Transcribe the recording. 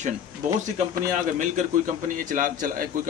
बहुत सी कंपनियां अगर मिलकर कोई कंपनी ये चला चला कोई।